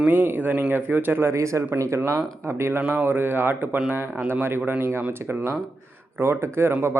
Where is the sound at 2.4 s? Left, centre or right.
Right.